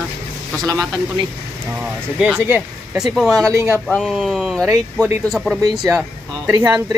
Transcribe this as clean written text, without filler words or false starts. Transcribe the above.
Pasalamatan ko ni. Oh, sige, sige. Kasi po mga kalingap, ang rate po dito sa probinsya, 300.